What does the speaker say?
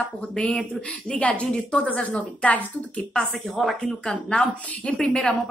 Por dentro, ligadinho de todas as novidades, tudo que passa, que rola aqui no canal, em primeira mão.